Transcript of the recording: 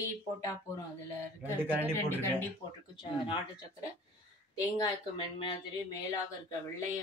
போட்டால் போதும். அதில் 2 கரண்டி. 2 கரண்டி போட்டிருக்கு நாட்டு சர்க்கரை. தேங்காய்க்கு மென்மையாக தெரியும், மேலாக இருக்க வெள்ளையை.